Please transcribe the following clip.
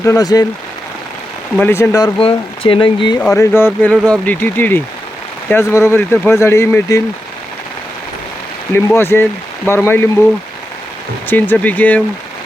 असेल, Malaysian dwarf, चेनंगी, orange dwarf, yellow dwarf, DTTD. त्याचबरोबर इतर फळझाडेही मिळतील. लिंबू असेल, बारमाही लिंबू, चिंच PKM.